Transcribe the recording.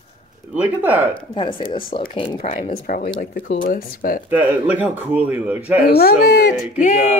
Look at that. I gotta say, this Slowking Prime is probably like the coolest, but look how cool he looks. That is so great. Good job.